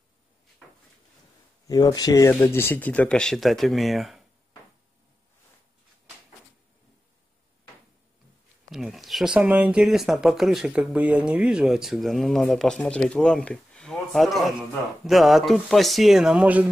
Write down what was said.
И вообще я до 10 только считать умею. Вот. Что самое интересное, по крыше как бы я не вижу отсюда, но надо посмотреть в лампе. Ну вот странно, да. Да, а тут посеяно, может.